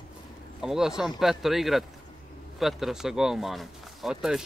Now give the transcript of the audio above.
A mogu da samo petoro igrat, petoro sa golmanom. A taj.